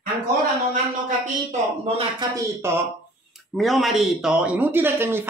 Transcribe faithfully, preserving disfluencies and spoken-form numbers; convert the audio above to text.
Ancora non hanno capito, non ha capito. Mio marito, inutile che mi fa.